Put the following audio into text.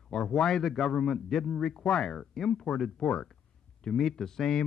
Or why the government didn't require imported pork to meet the same